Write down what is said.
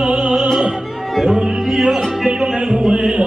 Pero el día que yo me muera.